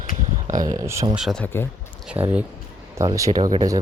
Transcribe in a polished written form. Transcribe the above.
সমস্যা থাকে শারীরিক, তাহলে সেটাও কেটে যাবে।